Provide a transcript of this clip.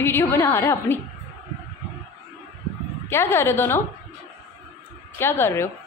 Video बना रहा है अपनी। क्या कर रहे हो दोनों, क्या कर रहे हो?